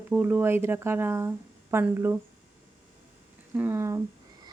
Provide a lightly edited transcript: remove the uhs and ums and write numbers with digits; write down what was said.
పూలు, 5 రకాల పండ్లు.